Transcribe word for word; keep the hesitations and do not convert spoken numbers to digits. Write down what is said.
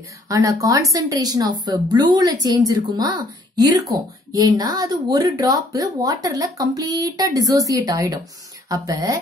ஆனா concentration of ப்ளூல change இருக்குமா? இருக்கும். ஏன்னா அது ஒரு டிராப் வாட்டர்ல கம்ப்ளீட்டா டிசோசியேட் ஆயிடும். அப்ப.